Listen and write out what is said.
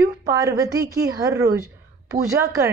शिव पार्वती की हर रोज पूजा करने।